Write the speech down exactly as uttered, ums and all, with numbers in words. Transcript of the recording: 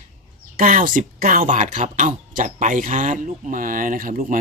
เก้าสิบเก้า บาทครับ เอ้าจัดไปครับ ลูกไม้นะครับลูกไม้